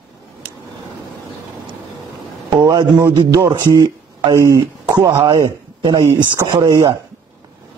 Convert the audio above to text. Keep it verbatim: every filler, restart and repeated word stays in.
Oo aada moodid doorkii ay ku lahaayeen inay iska xoreeyaan.